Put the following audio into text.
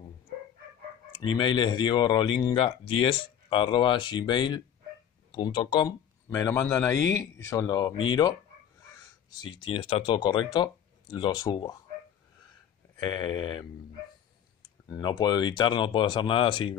Mi mail es diegorolinga10@gmail.com. Me lo mandan ahí, yo lo miro. Si está todo correcto, lo subo. No puedo editar, no puedo hacer nada. Si